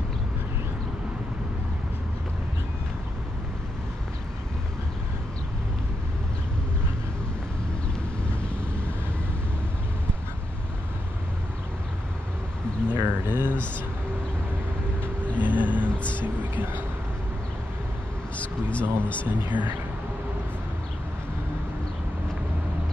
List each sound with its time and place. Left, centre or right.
12.9 s bird: right
15.3 s music: right
18.4 s a sound: left
19.2 s speech: right